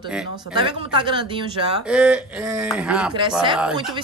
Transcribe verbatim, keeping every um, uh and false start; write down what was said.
Nossa, tá vendo como tá grandinho já? É, é, rapaz. Ele cresce é muito, viu?